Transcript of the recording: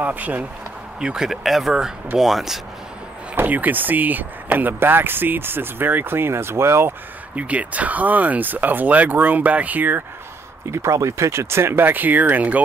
Option you could ever want. You could see in the back seats, it's very clean as well. You get tons of leg room back here. You could probably pitch a tent back here and go